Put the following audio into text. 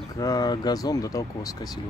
Газон до того, как его скосили.